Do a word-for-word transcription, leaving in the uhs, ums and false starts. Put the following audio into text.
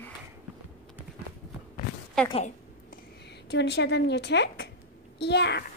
Okay. Do you want to show them your trick? Yeah.